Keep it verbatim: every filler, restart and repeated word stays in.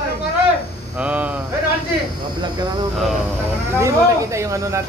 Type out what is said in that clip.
Pare! Ah. Hey, Archie! Vlog ka na naman. Oo. Hindi mo nakita yung ano natin.